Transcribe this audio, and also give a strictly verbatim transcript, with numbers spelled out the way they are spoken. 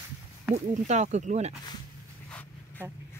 Bụi um to cực luôn ạ. Đấy.